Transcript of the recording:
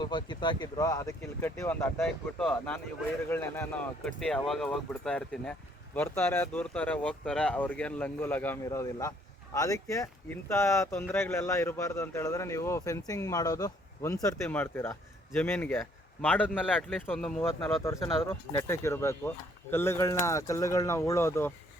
ಸ್ವಲ್ಪ ಕಿತ್ತಾಕಿದ್ರು. ಅದಕ್ಕೆ ಇಲ್ಲಿ ಕಡ್ಡಿ ಒಂದು ಅಡ್ಡ ಇಟ್ಬಿಟ್ಟು ನಾನು ಈ ವೈರ್ಗಳನ್ನೇನೋ ಕಟ್ಟಿ ಅವಾಗ ಅವಾಗ ಬಿಡ್ತಾ ಇರ್ತೀನಿ. ಬರ್ತಾರೆ, ದೂರ್ತಾರೆ, ಹೋಗ್ತಾರೆ, ಅವ್ರಿಗೇನು ಲಂಗು ಲಗಾಮ್ ಇರೋದಿಲ್ಲ. ಅದಕ್ಕೆ ಇಂಥ ತೊಂದರೆಗಳೆಲ್ಲ ಇರಬಾರ್ದು ಅಂತ ಹೇಳಿದ್ರೆ ನೀವು ಫೆನ್ಸಿಂಗ್ ಮಾಡೋದು ಒಂದು ಸರ್ತಿ ಮಾಡ್ತೀರಾ ಜಮೀನಿಗೆ, ಮಾಡಿದ್ಮೇಲೆ ಅಟ್ಲೀಸ್ಟ್ ಒಂದು 30-40 ವರ್ಷನಾದರೂ ನೆಟ್ಟಕ್ಕಿರಬೇಕು. ಕಲ್ಲುಗಳನ್ನ ಉಳೋದು.